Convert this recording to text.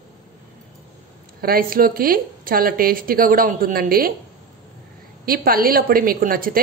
రైస్లోకి చాలా టేస్టీగా కూడా ఉంటుందండి. ఈ పల్లీల పొడి మీకు నచ్చితే